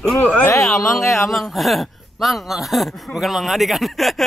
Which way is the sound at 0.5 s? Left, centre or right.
Left.